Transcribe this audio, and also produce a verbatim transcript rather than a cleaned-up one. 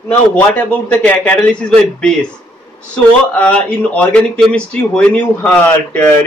Now what about the catalysis by base? So uh, in organic chemistry, when you uh,